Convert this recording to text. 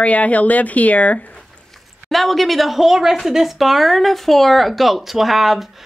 Area. He'll live here. That will give me the whole rest of this barn for goats. We'll have